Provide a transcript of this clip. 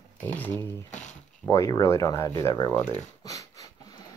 Easy. Boy, you really don't know how to do that very well, do you?